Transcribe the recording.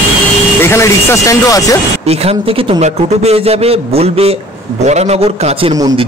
এখানে রিক্সা স্ট্যান্ডও আছে। এখান থেকে তোমরা টোটো পেয়ে যাবে, বলবে বরানগর কাঁচের মন্দির।